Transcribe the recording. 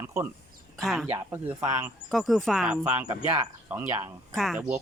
ข้น ค่ะ อาหารหยาบก็คือฟาง ก็คือฟาง ครับฟางกับหญ้าสองอย่าง ค่ะ แต่วัว